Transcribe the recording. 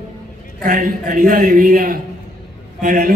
Calidad de vida para los